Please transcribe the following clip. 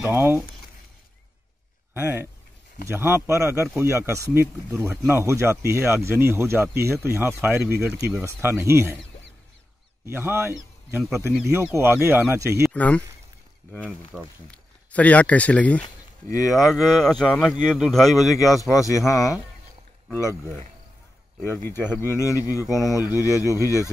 गांव हैं जहां पर अगर कोई आकस्मिक दुर्घटना हो जाती है, आगजनी हो जाती है, तो यहाँ फायर ब्रिगेड की व्यवस्था नहीं है। यहाँ जनप्रतिनिधियों को आगे आना चाहिए। नाम? धनेंद्र प्रताप सिंह। सर, ये आग कैसे लगी? ये आग अचानक ये 2-2:30 बजे के आसपास यहाँ लग गए, या कि चाहे बीड़ी वीड़ी पी के कोनो मजदूर या जो भी जैसे।